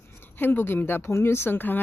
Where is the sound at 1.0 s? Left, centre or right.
Left.